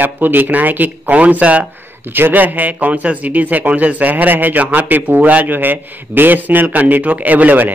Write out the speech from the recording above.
आपको देखना है कि कौन सा जगह है, कौन सा सिटीज है, कौन सा शहर है जहां पे पूरा जो है BSNL का नेटवर्क अवेलेबल है।